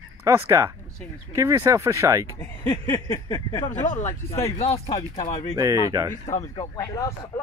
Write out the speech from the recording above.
Oscar, give yourself a shake. There's a lot of lakes. Steve, last time you come over, he got muddy. There you go. This time he's got wet.